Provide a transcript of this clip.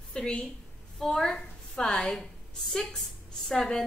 3, 4, 5, 6, 7,